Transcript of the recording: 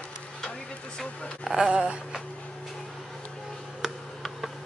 How do you get this open?